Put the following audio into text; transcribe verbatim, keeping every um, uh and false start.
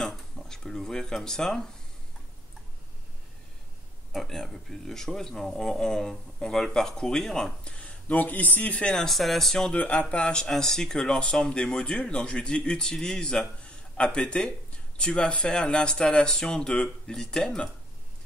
Bon, je peux l'ouvrir comme ça. Oh, il y a un peu plus de choses, mais on, on, on va le parcourir. Donc ici, il fait l'installation de Apache ainsi que l'ensemble des modules. Donc je lui dis utilise apt. Tu vas faire l'installation de l'item.